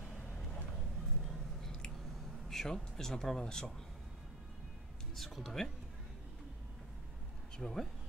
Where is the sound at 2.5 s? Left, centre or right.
Centre.